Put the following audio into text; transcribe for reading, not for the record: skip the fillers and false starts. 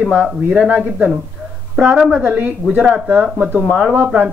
ವೀರನಾಗಿದ್ದನು. ಪ್ರಾರಂಭದಲ್ಲಿ ಗುಜರಾತ ಮತ್ತು ಮಾಳ್ವಾ ಪ್ರಾಂತ್ಯ.